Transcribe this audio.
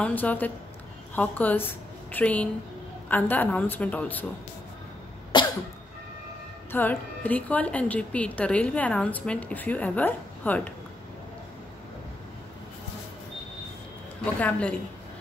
Sounds of the hawkers, train and the announcement also. Third, recall and repeat the railway announcement if you ever heard. Vocabulary.